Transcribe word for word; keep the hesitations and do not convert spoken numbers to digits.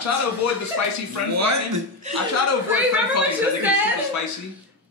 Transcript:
Try to avoid the spicy friend What? fucking. I try to avoid friend fucking because it gets super spicy.